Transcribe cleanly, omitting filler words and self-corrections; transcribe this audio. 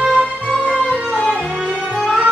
(no speech)